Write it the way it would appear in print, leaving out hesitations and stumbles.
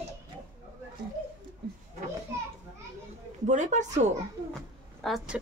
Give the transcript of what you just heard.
বড়ই পারছো? আচ্ছা।